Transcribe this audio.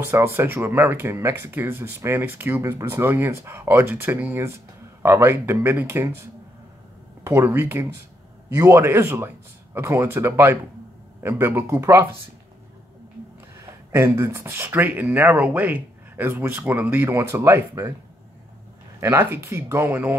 South Central American, Mexicans, Hispanics, Cubans, Brazilians, Argentinians, all right, Dominicans, Puerto Ricans. You are the Israelites, according to the Bible and biblical prophecy. And the straight and narrow way is what's going to lead on to life, man. And I could keep going on.